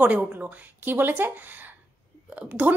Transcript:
করে উঠলো। কি বলেছে?